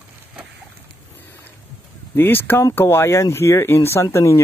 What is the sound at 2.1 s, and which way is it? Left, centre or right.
Speech, left.